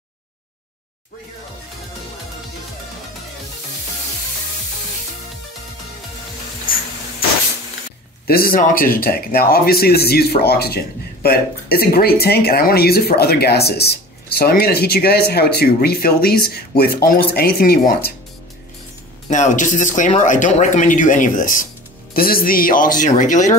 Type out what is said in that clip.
This is an oxygen tank. Now obviously this is used for oxygen, but it's a great tank and I want to use it for other gases. So I'm going to teach you guys how to refill these with almost anything you want. Now, just a disclaimer, I don't recommend you do any of this. This is the oxygen regulator.